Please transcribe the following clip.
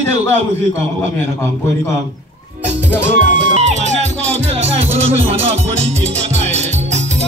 Ko musi kong wa mere kong pwodi kong. Nen kong tye ka kai pwod odonyo manok pwod i kin ka kae.